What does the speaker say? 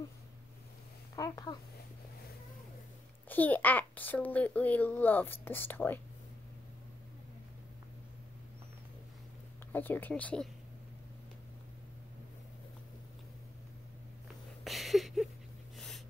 Firepaw. He absolutely loves this toy, as you can see.